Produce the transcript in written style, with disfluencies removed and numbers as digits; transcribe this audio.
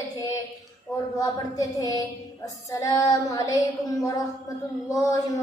थे और दुआ पढ़ते थे, अस्सलामु अलैकुम वरहमतुल्लाहि।